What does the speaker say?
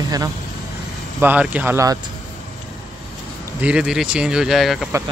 है ना, बाहर के हालात धीरे धीरे चेंज हो जाएगा, का पता।